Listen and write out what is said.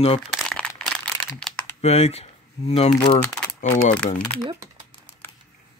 Up bag number 11. Yep.